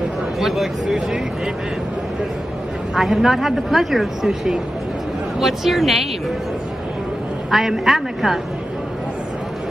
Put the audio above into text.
Do you like sushi? I have not had the pleasure of sushi. What's your name? I am Amica.